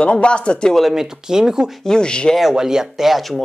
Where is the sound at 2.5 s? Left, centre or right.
Centre.